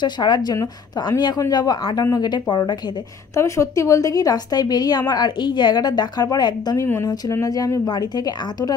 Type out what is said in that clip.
সারার জন্য। তো আমি এখন যাব 58 গেটে পরোটা খেতে। তবে সত্যি বলতে কি, রাস্তায় বেরিয়ে আমার আর এই জায়গাটা দেখার পর একদমই মনে হচ্ছিল না যে আমি বাড়ি থেকে এতটা।